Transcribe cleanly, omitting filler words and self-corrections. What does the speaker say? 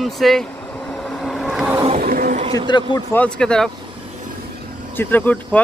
से चित्रकूट फॉल्स के तरफ। चित्रकूट।